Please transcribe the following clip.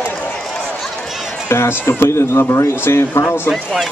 Pass completed to number 8, Sam Carlson.